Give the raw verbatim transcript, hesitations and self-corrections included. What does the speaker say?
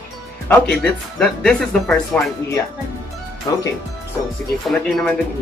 Okay, this, that, this is the first one. Yeah. Okay. So, sige, palagay naman din.